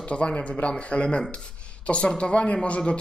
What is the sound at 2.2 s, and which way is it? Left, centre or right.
Speech, left.